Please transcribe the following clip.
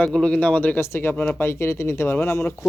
কিন্তু আমাদের কাছ থেকে আপনারা পাইকারিতে নিতে পারবেন। আমরা খুব